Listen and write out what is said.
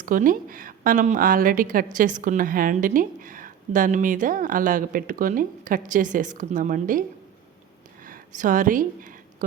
మనం already cut చేసుకున్న హ్యాండ్ని దాని మీద అలాగ పెట్టుకొని కట్ చేసేసుకుందామండి. సారీ.